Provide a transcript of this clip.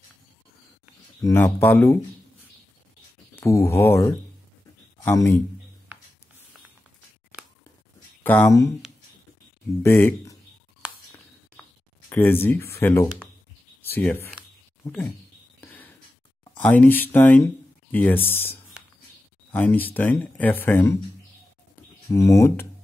নাপালো পোহৰ আমি। Come back crazy fellow, CF. Okay. Einstein ES, Einstein FM mode.